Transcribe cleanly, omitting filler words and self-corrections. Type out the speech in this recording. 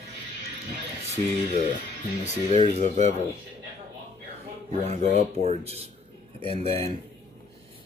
See, let me see, there's the bevel. You want to go upwards, and then